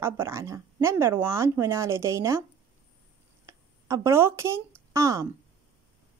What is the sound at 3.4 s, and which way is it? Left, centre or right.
A woman's voice, centre.